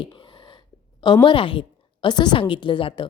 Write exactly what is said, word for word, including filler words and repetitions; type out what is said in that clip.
अमर आहेत असं सांगितलं जातं.